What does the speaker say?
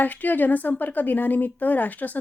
राष्ट्रीय जनसंपर्क दिनानिमित्त राष्ट्रसंत.